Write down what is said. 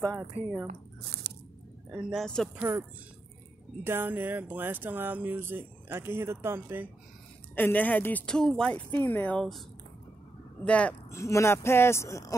5 p.m. And that's a perp down there blasting loud music. I can hear the thumping. And they had these two white females that when I passed.